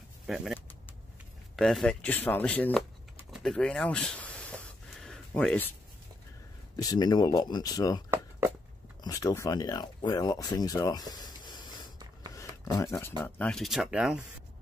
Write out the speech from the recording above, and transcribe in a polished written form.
Wait a minute. Perfect, just found this in the greenhouse. What it is, this is my new allotment, so I'm still finding out where a lot of things are. Right, that's nicely tapped down.